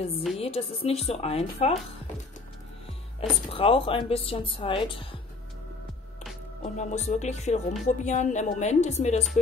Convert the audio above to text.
Ihr seht, es ist nicht so einfach. Es braucht ein bisschen Zeit und man muss wirklich viel rumprobieren. Im Moment ist mir das